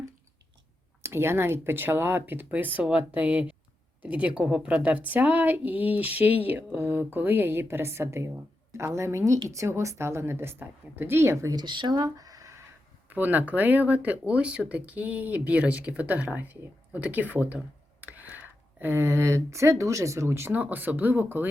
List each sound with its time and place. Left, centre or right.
1.0 s a woman's voice: right
11.5 s speech: right
12.0 s a sound: right
13.1 s speech: right